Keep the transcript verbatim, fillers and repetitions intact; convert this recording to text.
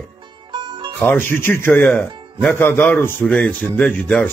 Karşıki köye ne kadar süre içinde gidersin?